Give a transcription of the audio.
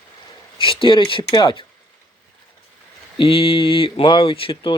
4 чи 5. І маючи то,